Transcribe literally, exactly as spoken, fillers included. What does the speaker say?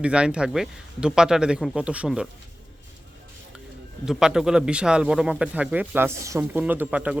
Design থাকবে। দুপাট্টাটা দেখুন কত সুন্দর, দুপাট্টাগুলো বিশাল বড় মাপের থাকবে, প্লাস সম্পূর্ণ দুপাট্টাগুলো।